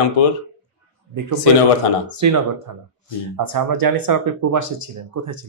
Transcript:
বিক্রমপুর, শ্রীনগর থানা। শ্রীনগর থানা। আচ্ছা, আমরা জানি স্যার আপনি প্রবাসী ছিলেন, কোথায় ছিলেন?